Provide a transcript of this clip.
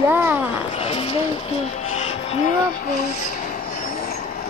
Yeah, making.